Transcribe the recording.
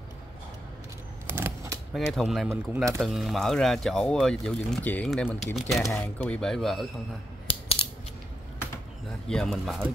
Mấy cái thùng này mình cũng đã từng mở ra chỗ dịch vụ vận chuyển để mình kiểm tra hàng có bị bể vỡ không ha. Đó, giờ mình mở.